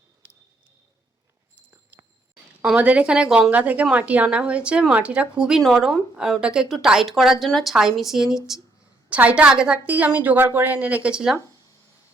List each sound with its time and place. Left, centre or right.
0.2 s a sound: right
2.7 s a woman's voice: centre
5.5 s speech: centre
9.0 s a woman's voice: centre
10.7 s speech: centre